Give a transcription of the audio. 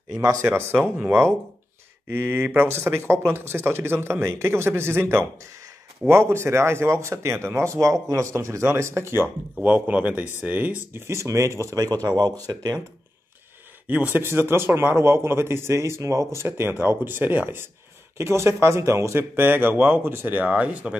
Em maceração no álcool e para você saber qual planta que você está utilizando também. O que que você precisa então? O álcool de cereais é o álcool 70. Nosso álcool que nós estamos utilizando é esse daqui, ó. O álcool 96. Dificilmente você vai encontrar o álcool 70. E você precisa transformar o álcool 96 no álcool 70, álcool de cereais. O que que você faz então? Você pega o álcool de cereais